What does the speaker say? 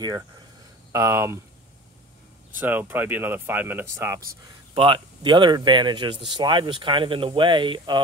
Here. So probably be another 5 minutes tops. But the other advantage is the slide was kind of in the way.